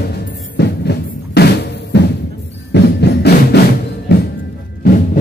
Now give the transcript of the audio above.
(no speech)